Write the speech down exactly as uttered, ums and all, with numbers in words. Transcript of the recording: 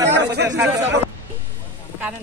Karon.